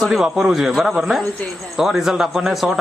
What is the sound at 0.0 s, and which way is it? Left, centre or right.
Speech, centre.